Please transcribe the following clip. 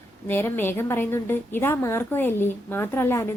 നേരം മേഘം പറയുന്നുണ്ട്, ഇതാ മാർക്കോയല്ലേ, മാത്രമല്ല.